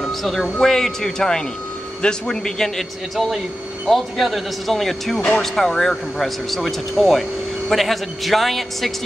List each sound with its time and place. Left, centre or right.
0.2 s speech: centre
3.8 s speech: centre